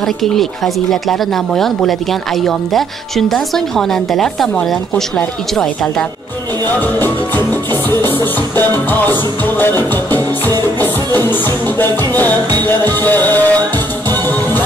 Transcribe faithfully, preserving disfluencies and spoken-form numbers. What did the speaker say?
Bag'rikenglik fazilatlari namoyon bo'ladigan ayyomda shundan so'ng xonandalar tomonidan qo'shiqlar ijro etildi. Kimki sevsa shu dam oshiq bo'lar ekan, sevgisini shundagina bilar ekan.